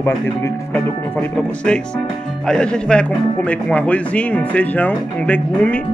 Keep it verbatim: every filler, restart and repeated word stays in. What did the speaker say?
Bater no liquidificador, como eu falei pra vocês. Aí a gente vai comer com um arrozinho, um feijão, um legume.